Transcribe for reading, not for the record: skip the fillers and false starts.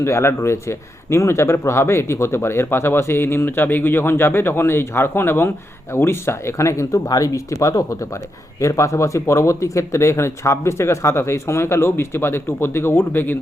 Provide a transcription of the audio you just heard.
Alert রয়েছে। নিম্নচাপের প্রভাবে এটি হতে পারে। এর পাশাপাশি এই নিম্নচাপ এগিয়ে যখন যাবে তখন এই ঝাড়খণ্ড এবং উড়িষ্যা এখানে কিন্তু ভারী বৃষ্টিপাতও হতে পারে। এর পাশাপাশি পরবর্তী ক্ষেত্রে এখানে 26 থেকে 27 এই সময়কালেও বৃষ্টিপাত একটু উপর দিকে উঠবে, কিন্তু।